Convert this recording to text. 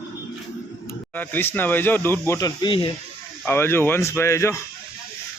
આ કૃષ્ણાભાઈ જો દૂધ બોટલ પી છે. હવે જો વંશભાઈ જો.